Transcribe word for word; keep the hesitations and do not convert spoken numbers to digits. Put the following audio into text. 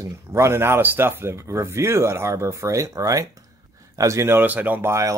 Running out of stuff to review at Harbor Freight, right? As you notice, I don't buy a